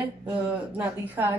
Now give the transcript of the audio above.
Na dýchání.